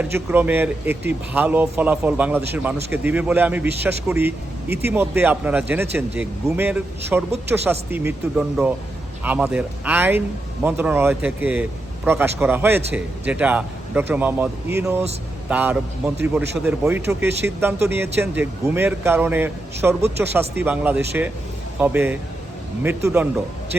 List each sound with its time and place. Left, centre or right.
0.0 s speech: centre
3.7 s speech: right
4.1 s a man's voice: centre